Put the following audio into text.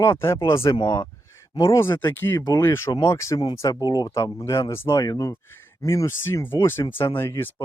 Тепла зима. Морози такі були, що максимум це було там, ну, я не знаю, ну, мінус 7-8 це на якісь.